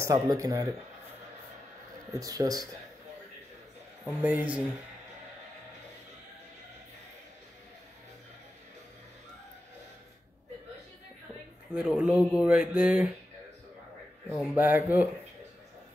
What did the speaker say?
Stop looking at it. It's just amazing. Little logo right there. Going back up.